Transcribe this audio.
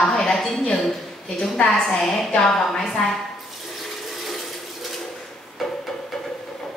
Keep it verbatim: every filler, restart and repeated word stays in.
Thì đã chín nhừ thì chúng ta sẽ cho vào máy xay.